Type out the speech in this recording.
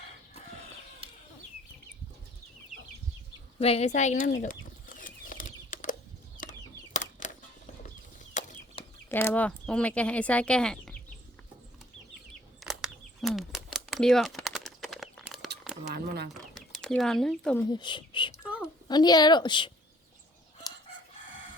แบ่งไอ้ไส้กินน้ำหน่อยลูก แกแล้วบ่ลงแม่แกให้ไอ้ไส้แกให้ บีบอก หวานมั้งนะ พี่วานนั่งต้ม อันที่อะไรลูก